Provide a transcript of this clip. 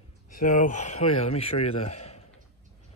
So, oh yeah, let me show you the